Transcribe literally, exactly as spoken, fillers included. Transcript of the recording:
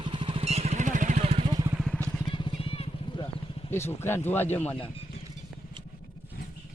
એ છોકરાને જોવા દે મને.